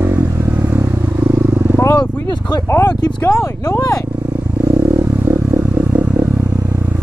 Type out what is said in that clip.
Oh, if we just clear, oh, it keeps going. No way.